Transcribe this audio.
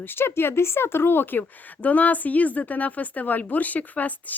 Ще 50 років до нас їздити на фестиваль Борщик Фест.